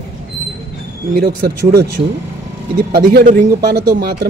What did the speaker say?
మీరు ఒకసారి చూడొచ్చు, ఇది 17 రింగు పానతో మాత్రమే.